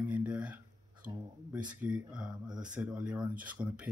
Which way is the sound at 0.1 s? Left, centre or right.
Centre.